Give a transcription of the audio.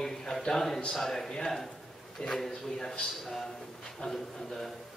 We have done inside IBM is we have, under